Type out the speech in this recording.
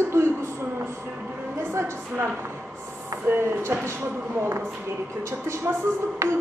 Duygusunun sürdürülmesi açısından çatışma durumu olması gerekiyor. Çatışmasızlık.